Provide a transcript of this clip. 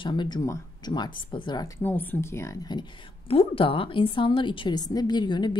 Cuma, cumartesi, pazar artık ne olsun ki yani. Hani burada insanlar içerisinde bir yöne bir